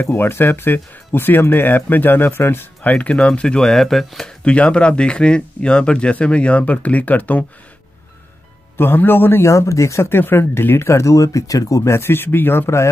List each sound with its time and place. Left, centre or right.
0.0 s speech: left; by 4.3 s centre
4.5 s speech: centre
8.7 s speech: left
10.0 s speech: left